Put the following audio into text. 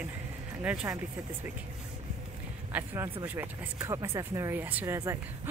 I'm going to try and be fit this week. I put on so much weight. I caught myself in the mirror yesterday. I was like,